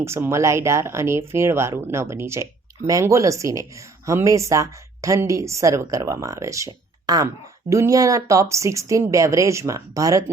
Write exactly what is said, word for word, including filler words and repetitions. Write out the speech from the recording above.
મલાઈદાર અને ફીણવાળું ન બની જાય. મેંગો લસ્સીને હંમેશા ઠંડી સર્વ કરવામાં આવે છે. આમ, દુનિયાના ટોપ સિક્સટીન બેવરેજમાં ભારત.